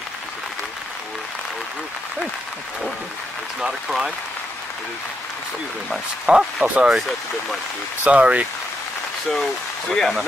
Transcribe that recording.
Specifically for our group. Hey, it's not a crime. It is. Excuse me. Nice. Huh? Oh, sorry. That's a bit much, dude. Sorry. So yeah.